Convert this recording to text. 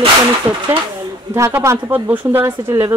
Electronics হচ্ছে Dhaka Panthapath Bashundhara city level.